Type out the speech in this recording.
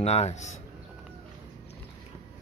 Nice.